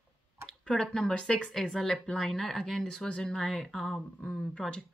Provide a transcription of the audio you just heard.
Product number 6 is a lip liner. Again, this was in my project.